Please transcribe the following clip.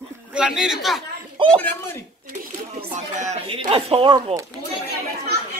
I need it back. Give me that money. Oh my God. That's horrible.